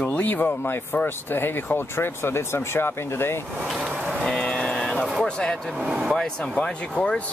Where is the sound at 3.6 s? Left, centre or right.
Centre.